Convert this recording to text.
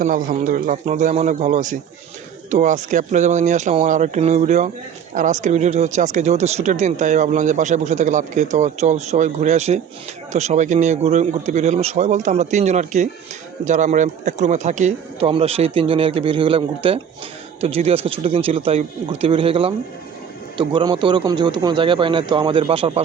আলহামদুলিল্লাহ, আপনাদের আমি অনেক ভালো আছি। তো আজকে আপনাদের মাঝে নিয়ে আসলাম আমার আরও একটি নিউ ভিডিও। আর আজকের ভিডিওটি হচ্ছে, আজকে যেহেতু ছুটির দিন তাই ভাবলাম যে বাসায় বসে থেকে লাভ কি, তো চল সবাই ঘুরে আসি। তো সবাইকে নিয়ে ঘুরতে বেরিয়ে হলাম। সবাই বলতে আমরা তিনজন আর কি, যারা আমরা এক রুমে থাকি, তো আমরা সেই তিনজনে আর কি বের হয়ে গেলাম ঘুরতে। তো যদিও আজকে ছুটির দিন ছিল তাই ঘুরতে বের হয়ে গেলাম। তো ঘোরার মতো ওরকম যেহেতু কোনো জায়গা পাই না, তো আমাদের বাসার পাশে।